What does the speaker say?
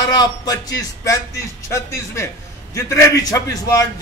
25, 35, 36 में जितने भी 26 वार्ड।